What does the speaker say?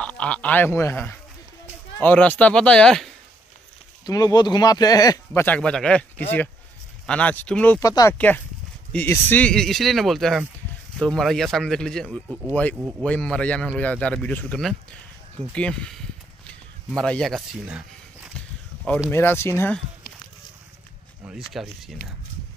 आए हुए हैं। और रास्ता पता है यार, तुम लोग बहुत घुमा फिरे हैं, बचा के किसी का अनाज तुम लोग पता क्या इसीलिए ना बोलते हैं। तो मरैया सामने देख लीजिए, वही मरैया में हम लोग जा रहे वीडियो शूट करने, क्योंकि मरैया का सीन है और मेरा सीन है और इसका भी सीन है।